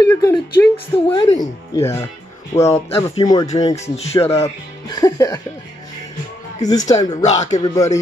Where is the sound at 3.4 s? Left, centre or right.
Left.